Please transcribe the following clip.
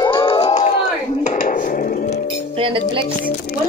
Kaya Netflix.